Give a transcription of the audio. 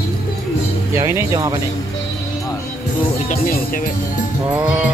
Yang ini jam apa nih? Ah, itu Richard Mille cewek. Oh.